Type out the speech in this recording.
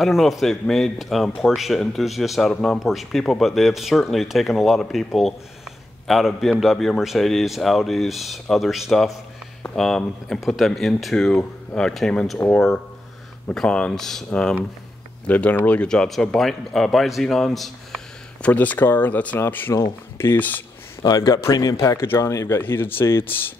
I don't know if they've made Porsche enthusiasts out of non-Porsche people, but they have certainly taken a lot of people out of BMW, Mercedes, Audis, other stuff, and put them into Caymans or Macans. They've done a really good job. So buy Xenons for this car. That's an optional piece. I've got premium package on it. You've got heated seats.